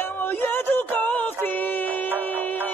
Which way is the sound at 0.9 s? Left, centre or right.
Left.